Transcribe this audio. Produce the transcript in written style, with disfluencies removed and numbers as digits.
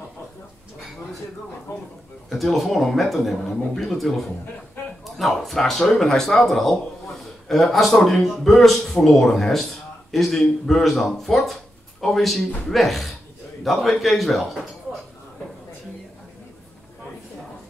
Een telefoon om met te nemen, een mobiele telefoon. Nou, vraag 7, hij staat er al. Asto dyn beurs ferloaren hast, is dyn beurs dan fuort of is hij weg? Dat weet Kees wel.